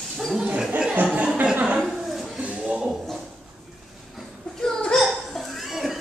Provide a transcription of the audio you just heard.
Whoa.